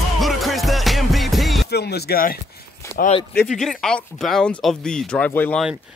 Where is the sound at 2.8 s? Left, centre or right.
Left.